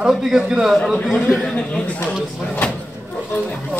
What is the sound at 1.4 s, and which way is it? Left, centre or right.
Speech, centre.